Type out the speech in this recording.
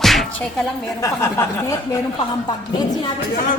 Teka lang, meron pang bagnet, meron pang bagnet. Sinabi ko sa